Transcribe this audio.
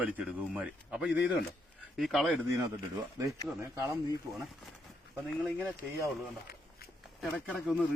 വലിച്ചെടുക്കും ഉമ്മാരി. അപ്പൊ ഇത് കണ്ടോ, ഈ കള എടുത്ത് ഇതിനകത്തോട്ട് ഇടുക. ദേ ഇത് കളം നീക്കുവാണേ. അപ്പൊ നിങ്ങളിങ്ങനെ ചെയ്യാവുള്ളൂ കണ്ടോ, ഇടയ്ക്കിടയ്ക്ക് ഒന്ന്.